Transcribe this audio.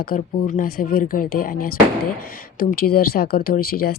साखर पूर्ण असं विरघळते आणि असं होते. तुमची जर साखर थोडीशी जास्त.